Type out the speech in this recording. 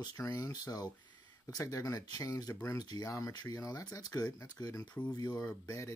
Strange. So looks like they're going to change the brim's geometry and all that. That's good. That's good. Improve your bed.